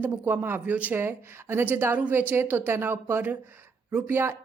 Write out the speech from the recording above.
મૂકવામાં આવ્યો છે અને જે દારૂ વેચે તો તેના ઉપર રૂપિયા.